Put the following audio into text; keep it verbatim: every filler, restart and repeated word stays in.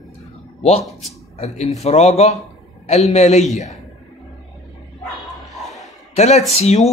وقت الانفراجة المالية. ثلاث سيوف.